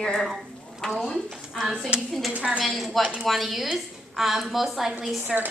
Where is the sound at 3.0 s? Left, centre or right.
Right.